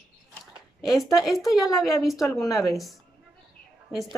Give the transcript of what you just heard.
Esta ya la había visto alguna vez. Esta.